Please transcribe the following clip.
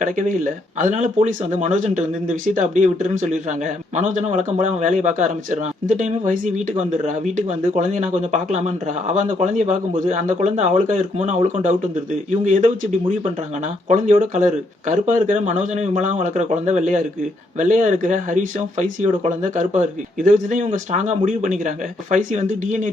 கிடைக்கவே இல்லை. அதனால போலீஸ் வந்து மனோஜன்ட்டு வந்து இந்த விஷயத்தை அப்படியே விட்டுருன்னு சொல்லிடுறாங்க. மனோஜனும் வழக்கம் போல அவன் வேலையை பார்க்க ஆரம்பிச்சிடறான். இந்த டைம் ஃபைசி வீட்டுக்கு வந்துடுறா. வீட்டுக்கு வந்து குழந்தைய நான் கொஞ்சம் பார்க்கலாமான்றா. அவ அந்த குழந்தைய பார்க்கும்போது அந்த குழந்தை அவளுக்கா இருக்குமோன்னு அவளுக்கும் டவுட் வந்துருது. இவங்க எதை வச்சு இப்படி முடிவு பண்றாங்கன்னா குழந்தையோட கலரு கருப்பா இருக்கிற மனோஜனும் விமலாவும் வளர்க்குற குழந்தை வெள்ளையா இருக்கு, வெள்ளையா இருக்கிற ஹரிஷும் ஃபைசியோட குழந்தை கருப்பா இருக்கு. இதை வச்சுதான் இவங்க ஸ்ட்ராங்கா முடிவு பண்ணிக்கிறாங்க. ஃபைசி வந்து டிஎன்ஏ.